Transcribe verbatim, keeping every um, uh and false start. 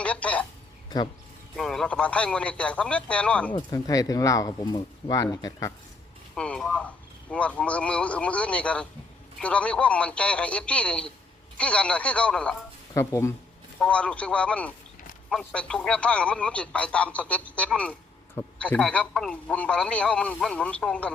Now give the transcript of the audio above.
เร็จแท้ ครับ เออรัฐบาลไทยงวดนี้แตกสำเร็จแน่นอน โอ้ทั้งไทยทั้งลาวครับผมมื้อว่านนี่ก็คัก อืมงวดมือมือมืออื่นนี่ก็คือเรามีความมั่นใจให้ FC นี่คือกันน่ะคือเก่านั่นล่ะ ครับผม เพราะว่ารู้สึกว่ามันมันไปทุกแนวทางมันมันจะไปตาม step step มัน ครับถึง คล้ายๆครับมันบุญบารมีเฮามันมันหนุนส่งกัน